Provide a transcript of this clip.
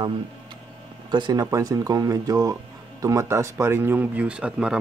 Kasi napansin ko medyo tumataas pa rin yung views at marami.